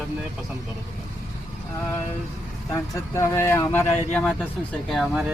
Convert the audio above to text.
ને પસંદ કરો છો તમે? સાંસદ તો હવે અમારા એરિયામાં તો શું છે કે અમારે.